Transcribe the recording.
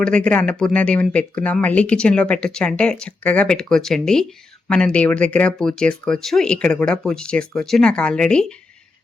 దగ్గర అన్నపూర్ణాదేవిని పెట్టుకున్నాం, మళ్ళీ కిచెన్లో పెట్టొచ్చు అంటే చక్కగా పెట్టుకోవచ్చండి. మనం దేవుడి దగ్గర పూజ చేసుకోవచ్చు, ఇక్కడ కూడా పూజ చేసుకోవచ్చు. నాకు ఆల్రెడీ